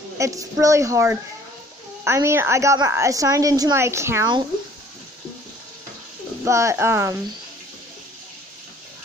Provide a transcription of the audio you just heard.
It's really hard. I mean, I signed into my account, but.